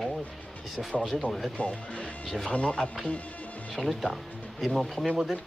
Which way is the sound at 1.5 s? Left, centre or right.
Left.